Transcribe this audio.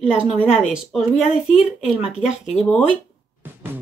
Las novedades. Os voy a decir el maquillaje que llevo hoy.